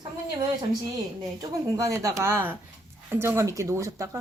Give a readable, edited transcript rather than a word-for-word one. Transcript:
산모님을 잠시 좁은 공간에다가 안정감 있게 놓으셨다가.